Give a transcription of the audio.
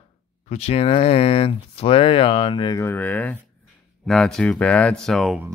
Poochyena, and Flareon regular rare. Not too bad. So